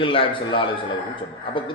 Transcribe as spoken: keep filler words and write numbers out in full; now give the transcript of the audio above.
நாயகம் ஸல்லல்லாஹு அலைஹி வஸல்லம் அவர்கள் சொன்னார். அப்ப.